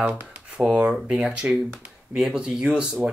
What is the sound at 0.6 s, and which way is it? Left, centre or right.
Speech, centre.